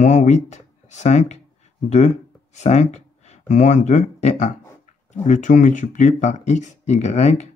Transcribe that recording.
Moins 8, 5, 2, 5, moins 2 et 1. Le tout multiplié par x, y.